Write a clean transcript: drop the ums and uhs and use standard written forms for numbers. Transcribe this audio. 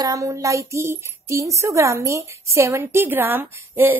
ग्राम ऊन लाई थी। 300 ग्राम में 70 ग्राम।